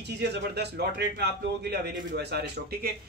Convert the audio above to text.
चीजें जबरदस्त lot rate में आप लोगों के लिए अवेलेबल हुआ है सारे स्टॉक, ठीक है।